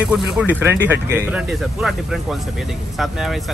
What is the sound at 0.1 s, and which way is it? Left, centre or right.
Speech, centre.